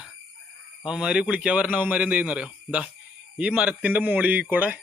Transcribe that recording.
അവന്മാര് കുളിക്കാൻ വരണ അവന്മാര് എന്ത് ചെയ്യുന്നറിയോ? എന്താ ഈ മരത്തിന്റെ മുകളിൽ കൂടെ.